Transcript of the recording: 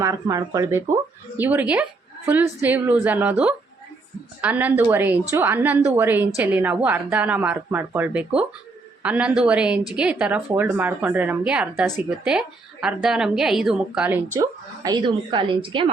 Mark ಮಾಡ್ಕೊಳ್ಬೇಕು. ಇವರಿಗೆ full sleeve loose ಅನ್ನೋದು 11.5 ಇಂಚು. 11.5 ಇಂಚಲ್ಲಿ ನಾವು ಅರ್ಧನ ಮಾರ್ಕ್ ಮಾಡ್ಕೊಳ್ಬೇಕು. 11.5 ಇಂಚ್ಗೆ ಈ ಥರ ಫೋಲ್ಡ್ ಮಾಡಿಕೊಂಡ್ರೆ ನಮಗೆ ಅರ್ಧ ಸಿಗುತ್ತೆ. ಅರ್ಧ ನಮಗೆ 5.75 ಇಂಚು. 5.75 ಇಂಚ್ಗೆ.